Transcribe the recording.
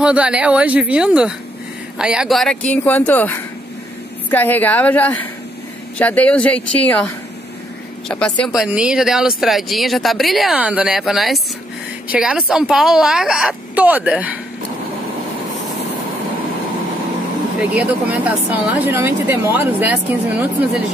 Rodoanel hoje vindo. Aí agora aqui, enquanto descarregava, já dei um jeitinho, ó. Já passei um paninho, já dei uma lustradinha, já tá brilhando, né? Pra nós chegar no São Paulo lá a toda. Peguei a documentação lá, geralmente demora uns 10, 15 minutos, mas eles